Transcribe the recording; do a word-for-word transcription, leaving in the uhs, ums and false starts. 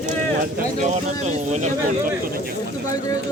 કહેવાનો હતો, હું ઓલા ફોન કરતો નહીં.